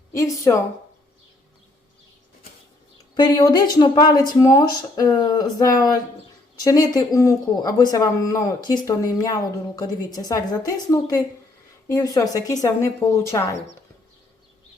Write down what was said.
І всьо. Періодично палець мож зачинити у муку, абы ся вам, ну, тісто не м'яло до рук. Дивіться, сяк затиснути, і всьо, сякі ся вони получають.